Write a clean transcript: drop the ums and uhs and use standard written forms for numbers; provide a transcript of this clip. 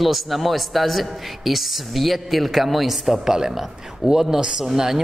Na mojoj stazi i svjetiljka mojim stopalima. U odnosu na nju.